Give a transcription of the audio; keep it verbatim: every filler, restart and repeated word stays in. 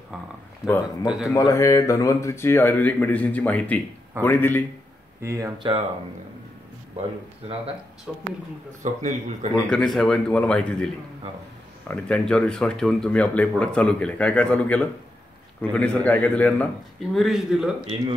हां. बरं, मग तुम्हाला हे धन्वंतरीची आयुर्वेदिक मेडिसिनची माहिती कोणी दिली? ही आमच्या अं, बालू, तुझं नाव काय? स्वप्नील कुलकर्णी. स्वप्नील कुलकर्णी. कुलकर्णी साहेबांनी तुम्हाला माहिती दिली हो. आणि त्यांच्यावर विश्वास ठेवून तुम्ही आपले हे प्रोडक्ट चालू केले. काय काय चालू केलं कुलकर्णी सर? काय काय दिलं यांना? इम्युरिच दिलं. इम्यु.